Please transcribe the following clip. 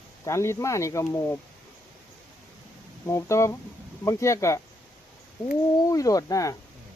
จารย์ฤทธิ์มานี่ก็โหมบ โหมบ แต่ว่าบางเทื่อก็ อุ้ย โลดนะ